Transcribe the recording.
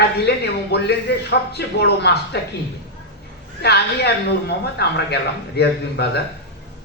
দিলেন এবং বললেন যে সবচেয়ে বড় মাছটা কিনবেন। আমি আর নূর মোহাম্মদ আমরা গেলাম রিয়াজউদ্দিন বাজার।